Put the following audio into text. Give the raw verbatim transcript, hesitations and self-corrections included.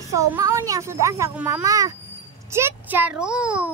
So mao ni ang sudan sa akong mama. Chicharon.